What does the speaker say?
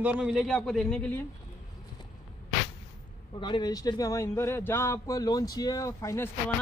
इंदौर में मिलेगी आपको देखने के लिए। और गाड़ी रजिस्टर्ड भी हमारे इंदौर है। जहाँ आपको लोन चाहिए और फाइनेंस करवाना।